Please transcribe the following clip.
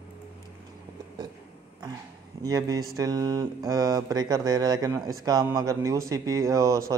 ये भी still breaker दे रहा है, लेकिन इसका हम अगर न्यू